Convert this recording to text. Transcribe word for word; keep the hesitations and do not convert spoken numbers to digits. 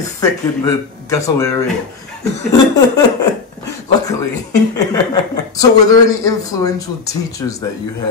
Thick in the guttural area. Luckily. So were there any influential teachers that you had?